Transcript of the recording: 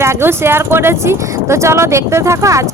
আগেও শেয়ার করেছি। তো চলো দেখতে থাকো আজ।